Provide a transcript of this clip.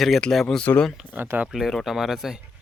घेतलाय आपण सोडून, आता आपले रोटा मारायचा आहे.